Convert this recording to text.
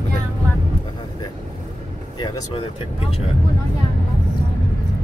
Yeah, that's where they take picture.